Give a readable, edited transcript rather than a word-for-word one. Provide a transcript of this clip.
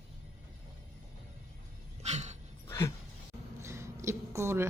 입구를.